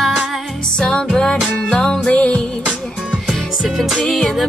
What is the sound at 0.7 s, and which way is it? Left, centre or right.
Music, centre.